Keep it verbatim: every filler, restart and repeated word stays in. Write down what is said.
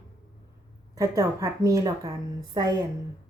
เขาเจ้าผัดหมี่แล้วกันใส่อั่น